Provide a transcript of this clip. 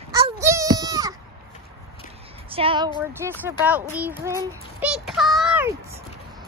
Oh yeah! So we're just about leaving. Big cards!